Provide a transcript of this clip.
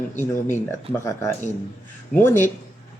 Inumin at makakain. Ngunit,